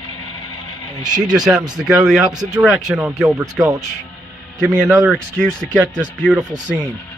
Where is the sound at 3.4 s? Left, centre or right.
Centre.